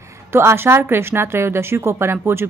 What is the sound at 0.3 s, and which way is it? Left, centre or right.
A woman's voice, right.